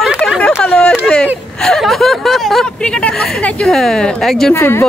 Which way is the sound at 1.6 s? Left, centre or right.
Centre.